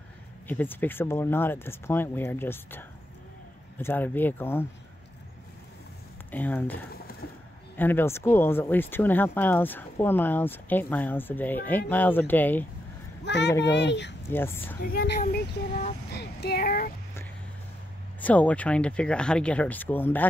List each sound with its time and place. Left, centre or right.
0.5 s speech: centre
6.3 s speech: centre
13.2 s a child's voice: left
14.3 s speech: centre
14.8 s a woman's voice: left
18.2 s speech: centre